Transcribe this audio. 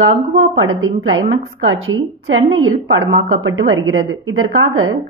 கங்குவா படத்தின் கிளைமாக்ஸ் காட்சி சென்னையில் படமாக்கப்பட்டு வருகிறது. இதற்காக